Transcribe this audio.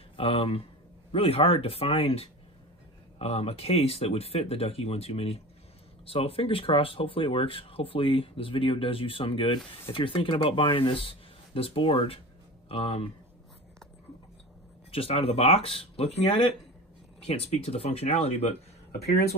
Really hard to find a case that would fit the Ducky One 2 Mini. So fingers crossed, hopefully it works. Hopefully this video does you some good. If you're thinking about buying this board, just out of the box, looking at it, can't speak to the functionality, but appearance.